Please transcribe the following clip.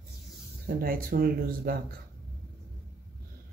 so that it won't lose back.